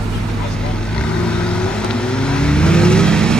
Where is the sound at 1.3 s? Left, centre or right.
Left.